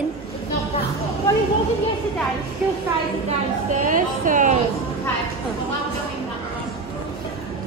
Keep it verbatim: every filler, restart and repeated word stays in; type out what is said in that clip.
Not that one. Well, it wasn't yesterday. It's still crazy downstairs, so. Okay, well, I'm going that one.